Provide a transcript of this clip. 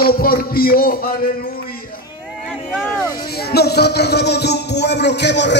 Por Dios, aleluya. Nosotros somos un pueblo que hemos